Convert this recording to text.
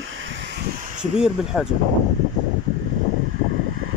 كبير بالحجم.